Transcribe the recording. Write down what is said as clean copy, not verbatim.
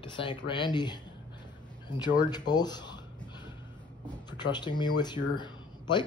To thank Randy and George both for trusting me with your bike.